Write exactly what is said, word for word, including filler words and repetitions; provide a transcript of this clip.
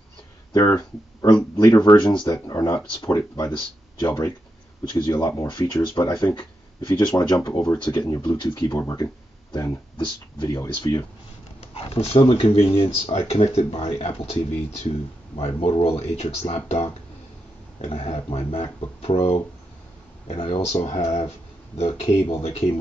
There are later versions that are not supported by this jailbreak, which gives you a lot more features, but I think if you just want to jump over to getting your Bluetooth keyboard working, then this video is for you. For filming convenience, I connected my Apple T V to my Motorola Atrix Lapdock, and I have my MacBook Pro, and I also have the cable that came